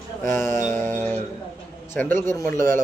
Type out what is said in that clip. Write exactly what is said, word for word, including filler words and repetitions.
Central கவர்மெண்ட்டில் வேலை.